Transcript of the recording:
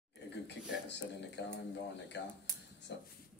Get a good kick out of selling the car and buying the car. So.